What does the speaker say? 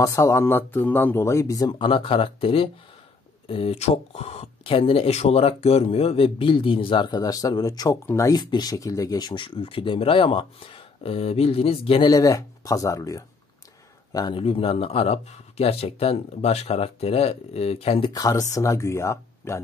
Masal anlattığından dolayı bizim ana karakteri çok kendine eş olarak görmüyor ve bildiğiniz arkadaşlar böyle çok naif bir şekilde geçmiş Ülkü Demiray ama bildiğiniz genel eve pazarlıyor. Yani Lübnanlı Arap gerçekten baş karaktere kendi karısına güya, yani.